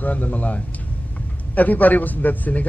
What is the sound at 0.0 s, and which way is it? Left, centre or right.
A man's voice, left.